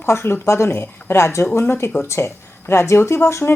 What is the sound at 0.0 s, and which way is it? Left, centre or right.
Speech, left.